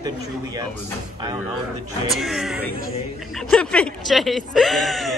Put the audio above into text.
The Juliets, I don't know, the J's, the big J's. The big J's.